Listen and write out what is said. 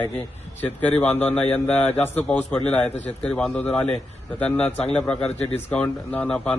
की शेतकरी बांधवांना यंदा जास्त पाऊस पडलेला आहे, तर शेतकरी बांधव जर आले तर त्यांना चांगल्या प्रकारचे डिस्काउंट, ना नफा.